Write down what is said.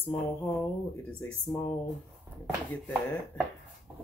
Small haul. It is a small, forget that.